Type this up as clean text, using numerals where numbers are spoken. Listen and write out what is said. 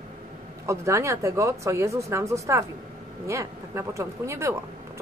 Oddania tego, co Jezus nam zostawił. Nie, tak na początku nie było.